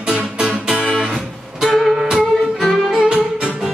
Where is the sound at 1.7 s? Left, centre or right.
Centre.